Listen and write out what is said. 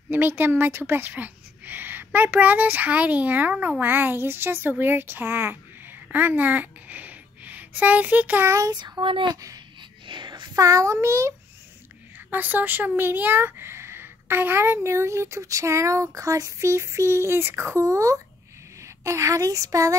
To make them my two best friends. My brother's hiding. I don't know why. He's just a weird cat. I'm not. So if you guys want to follow me on social media, I got a new YouTube channel called Fifi is Cool. And how do you spell that?